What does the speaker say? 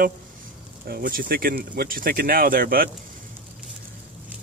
What you thinking? What you thinking now, there, bud?